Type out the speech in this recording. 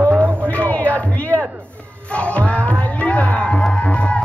Окей, ответ. Малина.